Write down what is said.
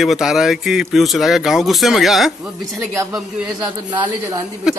ये बता रहा है कि पीयूष चला गया गाँव, गुस्से में गया है। वो बिचले गया बम की वजह से तो नाले जला दी।